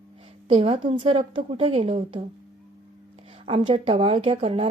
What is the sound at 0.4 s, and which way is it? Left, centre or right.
A woman's voice, right.